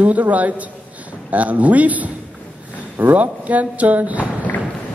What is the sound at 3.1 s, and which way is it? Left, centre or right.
A man's voice, right.